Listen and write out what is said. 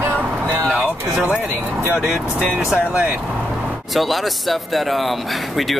No, because they're landing. Yo, dude, stay on your side of the lane. So a lot of stuff that we do.